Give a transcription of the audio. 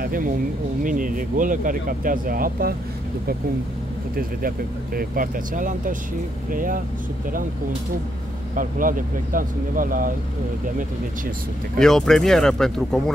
Avem o mini rigolă care captează apa, după cum puteți vedea pe partea cealaltă, și preia subteran cu un tub calculat de proiectanți undeva la diametru de 500. E o premieră pentru comuna.